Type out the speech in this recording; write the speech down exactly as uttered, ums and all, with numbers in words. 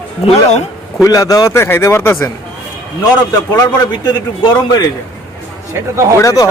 নরম। খুলা দেওয়াতে খাইতে পারতেছেন। নরমটা খোলার পরে ভিতরে একটু গরম বেড়ে যায়। সেটা তো ওটা তো।